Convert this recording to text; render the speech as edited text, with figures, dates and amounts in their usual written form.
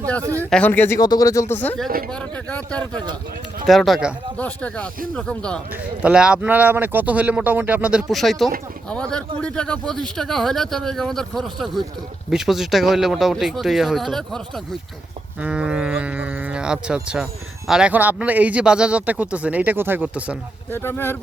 আছি। এখন কেজি কত করে চলতেছে? কেজি 12 টাকা, 13 টাকা। 13 টাকা, 10 টাকা, তিন রকম দাম। তাহলে আপনারা মানে কত হইলে মোটামুটি আপনাদের পোষাইতো? আমাদের 20 টাকা, 25 টাকা হলে তবে আমাদের খরচটা ঘুরতো। 20-25 টাকা হইলে মোটামুটি একটু ইয়ে হইতো, হলে খরচটা ঘুরতো। আচ্ছা আচ্ছা। আর এখন আপনারা এই যে বাজারজাতটা করতেছেন, এইটা কোথায় করতেছেন? এটা মেহের।